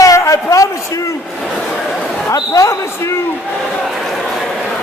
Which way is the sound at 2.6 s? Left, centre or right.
Left.